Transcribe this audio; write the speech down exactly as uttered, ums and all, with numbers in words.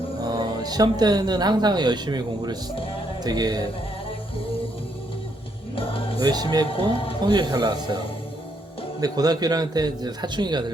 어, 시험 때는 항상 열심히 공부를 되게 열심히 했고 성적이 잘 나왔어요. 근데 고등학교 일 학년 때 이제 사춘기가.